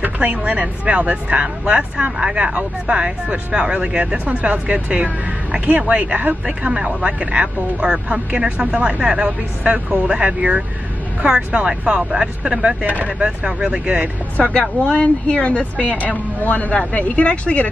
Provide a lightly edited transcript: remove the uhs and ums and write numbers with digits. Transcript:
The clean linen smell this time. Last time I got Old Spice, which smelled really good. This one smells good too. I can't wait. I hope they come out with like an apple or a pumpkin or something like that. That would be so cool to have your car smell like fall. But I just put them both in and they both smell really good. So I've got one here in this vent and one in that vent. You can actually get a